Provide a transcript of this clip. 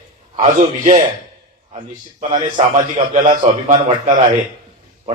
हा जो विजय आहे, हा निश्चितपणाने सामाजिक आपल्याला स्वाभिमान वाटणार आहे.